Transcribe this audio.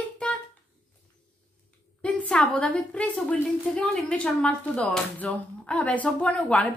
Pensavo di aver preso quella integrale invece al malto d'orzo. Vabbè, sono buone uguali.